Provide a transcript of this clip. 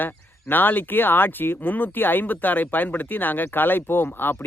நாளைக்கு ஆட்சி 356 பயன்படுத்தி நாங்கள் கலைப்போம். அப்படி.